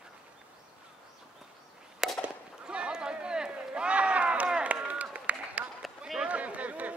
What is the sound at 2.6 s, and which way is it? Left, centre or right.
Run, centre.